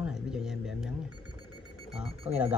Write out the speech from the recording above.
Này, ví dụ như em nhấn nha. Đó, có nghĩa là.